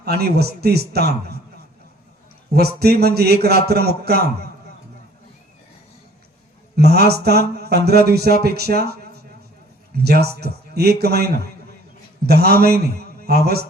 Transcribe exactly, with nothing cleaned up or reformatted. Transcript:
आणि वस्ती स्थान. वस्ती म्हणजे एक रात्र मुक्काम. महास्थान पंधरा दिवसापेक्षा जास्त, एक महिना, दहा महिने. अवस्था.